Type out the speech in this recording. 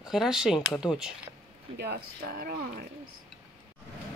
Хорошенько, дочь. Я стараюсь.